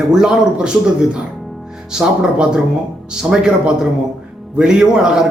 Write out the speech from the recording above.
உள்ளான ஒரு பரிசுத்தத்தை தாரும். சாப்பிட்ற பாத்திரமோ சமைக்கிற பாத்திரமோ வெளியவும் அழகா.